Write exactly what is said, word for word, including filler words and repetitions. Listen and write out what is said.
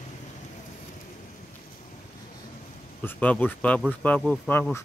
Pushpa Pushpa Pushpa Pushpa Pushpa.